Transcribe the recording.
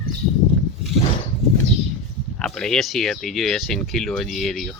આપણે એસી હતી, જો એસી ખીલો હજી એરિયો.